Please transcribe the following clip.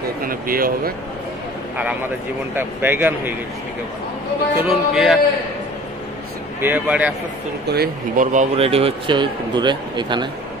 ওখানে বিয়ে হবে। আর আমাদের জীবনটা বেগান হয়ে গেছে একেবারে। তো চলুন বিয়ে বাড়ি আসা শুরু করি। বরবাবু রেডি হচ্ছে ওই দূরে এখানে।